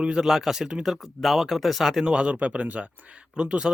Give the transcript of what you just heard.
जर लाख असेल, तुम्ही तर दावा करताय 6,000 ते 9,000 रुपयापर्यंतचा, परंतु.